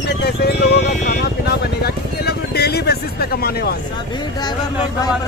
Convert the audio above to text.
में कैसे इन लोगों का खाना पीना बनेगा, क्योंकि ये लोग डेली बेसिस पे कमाने वाले हैं। सभी ड्राइवर लोग।